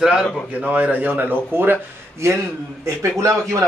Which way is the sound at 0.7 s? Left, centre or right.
Right.